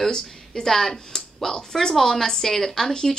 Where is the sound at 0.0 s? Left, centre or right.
Centre.